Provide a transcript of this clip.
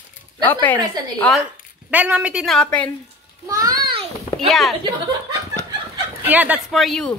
That's Open. My present, Elia. Oh, tell Mami Tina open. Mine. Yeah. Yeah, that's for you.